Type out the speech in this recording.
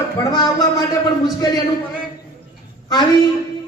ભણવા આવવા માટે પણ મુશ્કેલી અનુભવે. આવી.